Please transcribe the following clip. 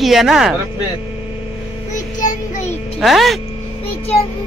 किया ना? हैं?